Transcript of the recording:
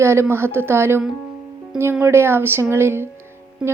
മഹത്വത്താലും ഞങ്ങളുടെ ആവശ്യങ്ങളിൽ.